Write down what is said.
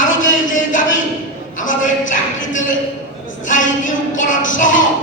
আরো যে দাবি, আমাদের চাকরিতে স্থায়ী নিয়োগ করার সহ।